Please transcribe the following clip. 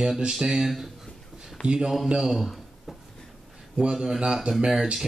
You understand? You don't know whether or not the marriage can.